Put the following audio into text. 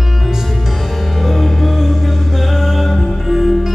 为什么都不敢把。